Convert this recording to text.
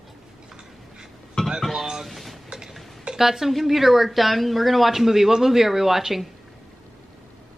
Hi, vlog. Got some computer work done. We're gonna watch a movie. What movie are we watching?